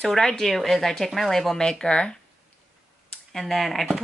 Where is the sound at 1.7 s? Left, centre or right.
Centre.